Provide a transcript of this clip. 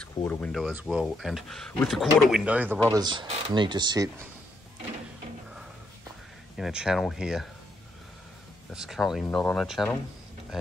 Quarter window as well, and with the quarter window, the rubbers need to sit in a channel here. That's currently not on a channel.